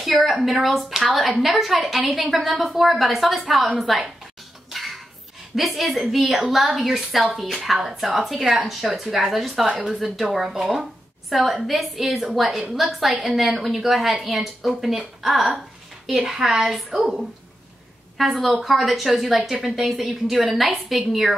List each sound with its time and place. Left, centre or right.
0.0 s a woman's voice: centre
3.7 s a woman's voice: centre
5.6 s a woman's voice: centre
17.0 s a woman's voice: centre
18.1 s a woman's voice: centre